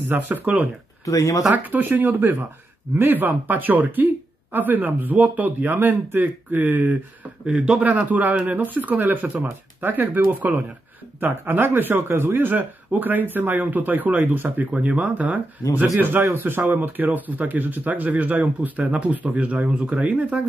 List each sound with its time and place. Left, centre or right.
0.0 s speech: right
1.0 s speech: left
1.5 s speech: right
7.4 s a man's voice: centre
7.8 s speech: right
14.7 s speech: right